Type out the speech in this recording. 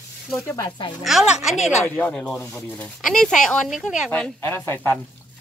โลจะบาทใส่ เอาละอันนี้ล่ะ ร้อยเดียวเนี่ยโลนึงพอดีเลย อันนี้ใส่อ่อนนี่เขาเรียกมัน อันนั้นใส่ตัน